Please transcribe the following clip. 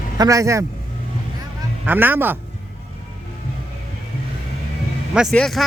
ทำไรแซม อาบน้ำบ่ มาเสียค่า